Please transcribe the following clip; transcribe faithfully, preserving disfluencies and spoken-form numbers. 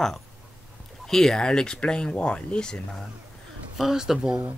Here, I'll explain why. Listen, man. First of all,